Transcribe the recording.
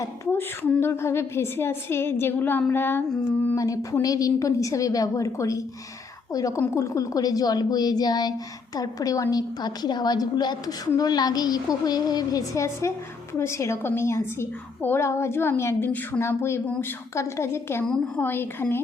এত সুন্দরভাবে ভেসে আসে, যেগুলো আমরা মানে ফোনের রিংটোন হিসাবে ব্যবহার করি। ওই রকম কুলকুল করে জল বয়ে যায়, তারপরে অনেক পাখির আওয়াজগুলো এত সুন্দর লাগে, ইকো হয়ে হয়ে ভেসে আসে, পুরো সেরকমই আসে। ওর আওয়াজও আমি একদিন শোনাবো এবং সকালটা যে কেমন হয় এখানে।